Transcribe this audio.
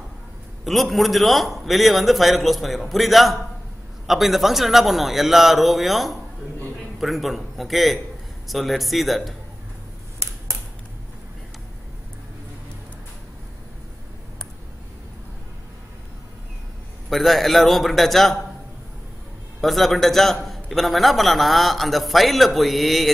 Loop முடிஞ்சிடும், வெளியே வந்து ஃபைலை க்ளோஸ் பண்ணிடும். புரியுதா? அப்போ இந்த ஃபங்க்ஷன் என்ன பண்ணும்? எல்லா ரோவையும் பிரிண்ட் பண்ணும். Okay, so let see that. புரியுதா? எல்லா ரோவும் பிரிண்ட் ஆச்சா? பர்சனலாக பிரிண்ட் ஆச்சா? இப்போ நம்ம என்ன பண்ணலாம்னா அந்த ஃபைலில் போய்